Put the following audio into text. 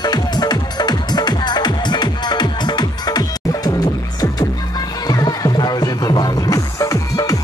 I was improvising.